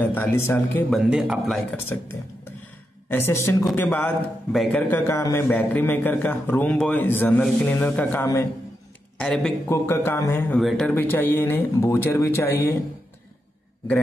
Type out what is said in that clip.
45 साल के बंदे अप्लाई कर सकते हैं। असिस्टेंट कुक के बाद बेकर का काम है, बेकरी मेकर का, room boy, general cleaner का काम है, अरेबिक कुक का काम है, वेटर भी चाहिए इन्हें, बूचर भी चाहिए।